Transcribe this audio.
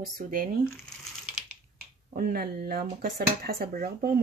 والسوداني. قلنا المكسرات حسب الرغبة.